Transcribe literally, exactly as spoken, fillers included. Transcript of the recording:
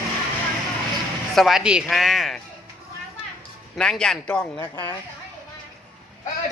สวัสดีค่ะ นางยันกล้องนะคะ